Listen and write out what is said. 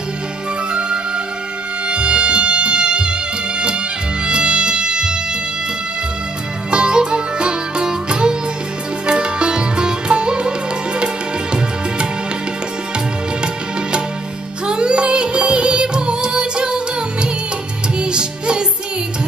हम नहीं वो जो हमें इश्क से।